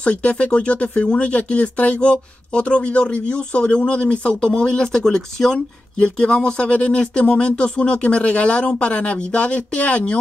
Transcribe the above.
Soy Tefe Coyote F1 y aquí les traigo otro video review sobre uno de mis automóviles de colección, y el que vamos a ver en este momento es uno que me regalaron para Navidad de este año.